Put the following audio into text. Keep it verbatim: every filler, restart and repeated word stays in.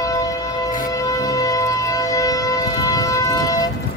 (no speech)